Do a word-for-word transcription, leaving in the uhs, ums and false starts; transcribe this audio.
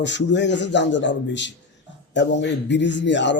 শুরু হয়ে গেছে, যানজট আরও বেশি এবং এই ব্রিজ নিয়ে আরও।